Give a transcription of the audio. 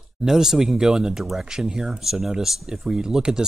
Notice that we can go in the direction here. So notice if we look at this